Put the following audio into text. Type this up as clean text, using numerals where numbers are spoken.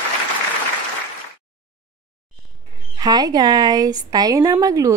Hi guys! Tayo na magluto.